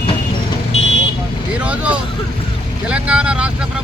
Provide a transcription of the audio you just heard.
ఈరోజు తెలంగాణ రాష్ట్ర